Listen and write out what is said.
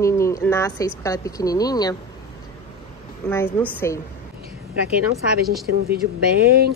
Na A6 porque ela é pequenininha. Mas não sei. Pra quem não sabe, a gente tem um vídeo bem